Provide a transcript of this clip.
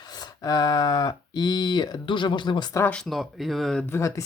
І дуже, можливо, страшно двигатися.